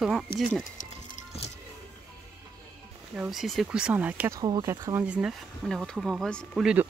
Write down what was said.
Il y a aussi ces coussins là, 4,99 €. On les retrouve en rose ou le dos.